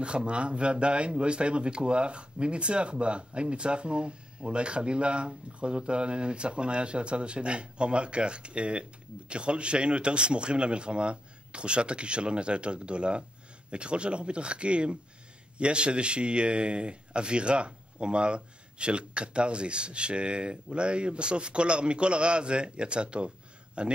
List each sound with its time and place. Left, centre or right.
0.0 s speech: right